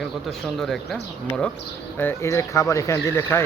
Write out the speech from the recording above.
কত সুন্দর একটা মোরগ। এদের খাবার এখানে দিলে খায়।